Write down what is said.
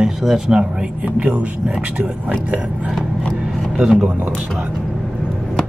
So that's not right. It goes next to it like that. Doesn't go in the little slot.